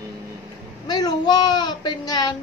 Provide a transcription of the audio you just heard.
ไม่รู้ว่าเป็นงาน